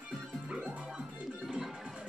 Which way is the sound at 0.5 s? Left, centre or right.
Right.